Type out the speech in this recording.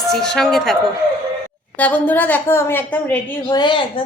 সঙ্গে থাকো। তা বন্ধুরা দেখো, আমি একদম রেডি হয়ে একদম।